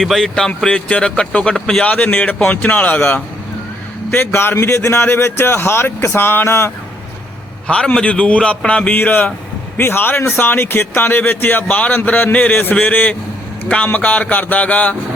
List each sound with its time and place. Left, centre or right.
0.0 s speech: centre
1.8 s a man's voice: centre
4.1 s a man's voice: left
7.7 s a man's voice: centre
9.7 s a man's voice: left